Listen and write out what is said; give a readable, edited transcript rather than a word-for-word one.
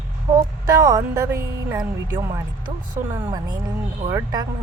ಹೋಗ್ತಾ on the way ನಾನು video ಮಾಡಿದ್ದು. ಸೊ ನಾನು ಮನೆಯಲ್ಲಿ ಹೊರಟಾಗ.